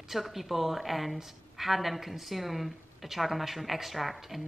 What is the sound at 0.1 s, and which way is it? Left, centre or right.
A woman's voice, centre.